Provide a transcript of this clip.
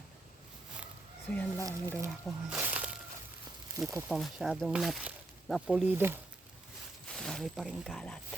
So yan lang ang nagawa ko ngayon. Hindi ko pa masyadong napulido. Marami pa rin kalat.